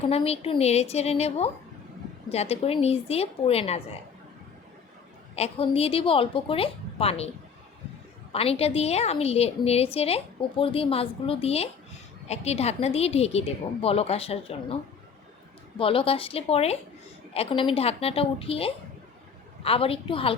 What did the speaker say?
এখন আমি একটু নেড়ে চেড়ে নেব যাতে করে নিচ দিয়ে পুড়ে না যায়। এখন দিয়ে দেব অল্প করে পানি। পানিটা দিয়ে আমি নেড়ে চেড়ে উপর দিয়ে মাছগুলো দিয়ে একটি ঢাকনা দিয়ে ঢেকে দেব বলক আসার জন্য। বলক আসলে পরে এখন আমি ঢাকনাটা উঠিয়ে আবার একটু হালকা।